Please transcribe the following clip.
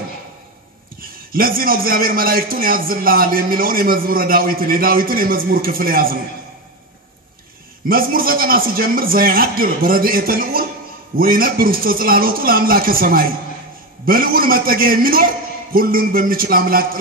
ለዚህ ነው እግዚአብሔር መላእክቱን ያዝልሃል የሚለውን የመዝሙረ ዳዊትን የዳዊትን የመዝሙር ክፍል ያዝ ነው። መዝሙር 90 ሲጀምር ዘያድር በረድኤተ ልዑል ወይነብር ውስተ ጽላሎቱ ለአምላከ ሰማይ፣ በልዑል መጠጊያ የሚኖር ሁሉን በሚችል አምላክ።